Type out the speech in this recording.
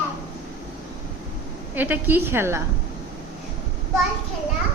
এটা কি খেলা? বল খেলা।